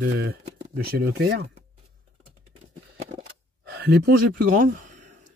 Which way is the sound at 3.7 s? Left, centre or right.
Right.